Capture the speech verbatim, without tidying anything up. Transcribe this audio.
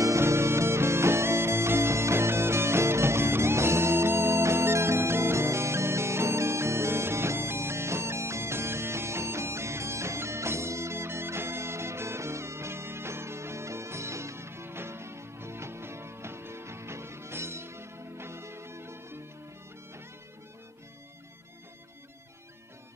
(no speech)